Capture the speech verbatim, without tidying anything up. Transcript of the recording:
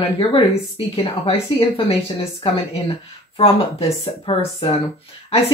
And you're going to be speaking up. I see information is coming in from this person. I see.